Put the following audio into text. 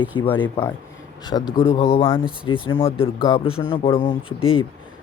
দেখিবারে পায়। সদ্গুরু ভগবান শ্রী শ্রীমৎ দুর্গাপ্রসন্ন পরমহংসদেব।